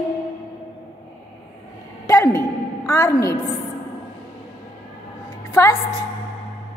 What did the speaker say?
Tell me, R needs. First,